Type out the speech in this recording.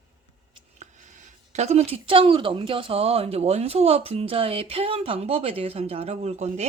자, 그러면 뒷장으로 넘겨서 이제 원소와 분자의 표현 방법에 대해서 이제 알아볼 건데요.